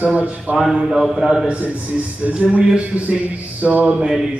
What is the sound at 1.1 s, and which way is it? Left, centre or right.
Speech, centre.